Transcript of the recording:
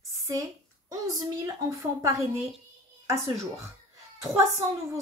C'est 11 000 enfants parrainés à ce jour. 300 nouveaux